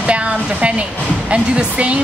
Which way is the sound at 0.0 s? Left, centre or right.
Right.